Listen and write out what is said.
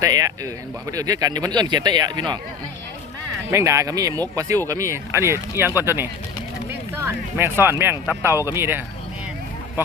แต่แอะเออเห็นบ่เพิ่นเอิ้นคือกันอยู่เพิ่นเอิ้นเขียดแต่แอะพี่น้อง แมงดาก็มีมกปลาซิวก็มีอันนี้อีหยังก่อนตัวนี้ แมงซ่อน แมงซ่อนแมงตับเต่าก็มีเด้อ แม่น พอ